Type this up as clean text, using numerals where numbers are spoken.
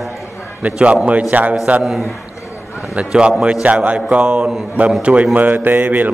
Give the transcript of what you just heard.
នៅជាប់មើលចៅសិន នៅជាប់មើលចៅឲ្យកូន បើមិនជួយមើលទេវា។